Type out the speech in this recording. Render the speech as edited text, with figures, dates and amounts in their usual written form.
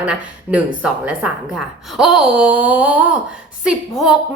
นะ 1 2 และ 3 ค่ะ โอ้โห16